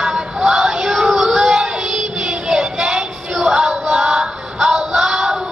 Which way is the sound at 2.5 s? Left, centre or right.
Centre.